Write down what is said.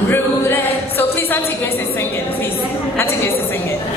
Rooted. So please, Auntie Grace is singing, please. Auntie Grace is singing.